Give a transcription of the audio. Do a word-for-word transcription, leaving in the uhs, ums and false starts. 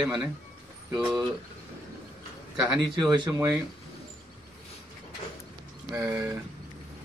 মানে তো কাহিনীটো হৈছে মই।